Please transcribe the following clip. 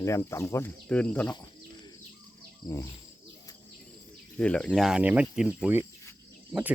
แล่นตำคนตื่นตั๊วเนาะ นี่แหละ หญ้านี่มันกินปุ๋ย มันสิ